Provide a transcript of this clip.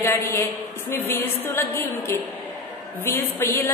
गाड़ी है, इसमें व्हील्स तो लग गए, उनके व्हील्स पहिए।